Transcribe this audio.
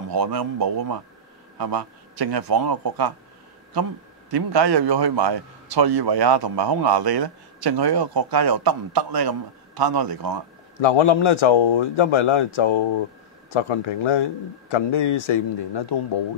韓啊？咁冇啊嘛，係嘛？淨係訪一個國家。咁點解又要去埋塞爾維亞同埋匈牙利呢？淨去一個國家又得唔得呢？咁攤開嚟講啊。嗱，我諗咧就因為咧就習近平咧近呢四五年咧都冇。